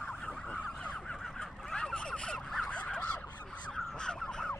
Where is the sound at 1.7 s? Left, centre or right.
Centre.